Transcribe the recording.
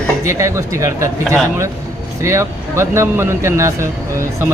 जे काही गोष्टी घडतात की ज्याच्यामुळे स्त्रिया बदनाम म्हणून त्यांना असं समज.